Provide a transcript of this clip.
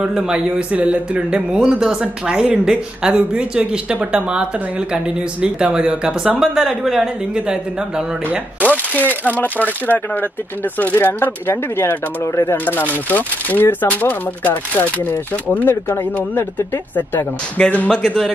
iOS എല്ലാത്തിലുണ്ട്. 3 ദിവസം trial ഉണ്ട്. അത് ഉപയോഗിച്ച് നോക്കി ഇഷ്ടപ്പെട്ടാൽ മാത്രം നിങ്ങൾ കണ്ടിന്യൂസ്ലി ഇട്ടാൽ മതി. ഓക്കെ, അപ്പൊ സംഭവം എന്തായാലും അടിപൊളിയാണ്. ലിങ്ക് താഴത്തുണ്ടാവും, ഡൗൺലോഡ് ചെയ്യാം. ഓക്കെ, നമ്മളെ പ്രൊഡക്റ്റ് ഇതാക്കണം ഇവിടെ എത്തിയിട്ടുണ്ട്. സോ ഇത് രണ്ട് ബിരിയാണി കേട്ടോ നമ്മൾ ഓർഡർ ചെയ്ത് രണ്ടെണ്ണമാണല്ലോ. സോ ഈ ഒരു സംഭവം നമുക്ക് കറക്റ്റ് ആക്കിയതിന് ശേഷം ഒന്നെടുക്കണം, ഇന്ന് ഒന്നെടുത്തിട്ട് സെറ്റ് ആക്കണം. ഗൈസ്, ഉമ്മക്ക് ഇതുവരെ